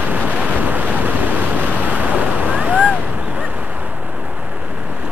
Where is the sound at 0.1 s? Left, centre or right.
Right.